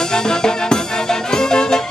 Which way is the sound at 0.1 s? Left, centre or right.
Centre.